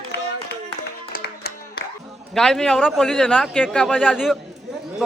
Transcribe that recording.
गाय, मी एवढा पोलीस आहे ना, केक कापायच्या आधी.